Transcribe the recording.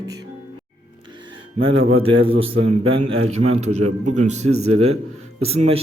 Merhaba değerli dostlarım, ben Ercüment Hoca. Bugün sizlere ısınma